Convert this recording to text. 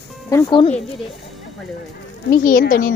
คุ้นๆ มีเขียนตัวนี้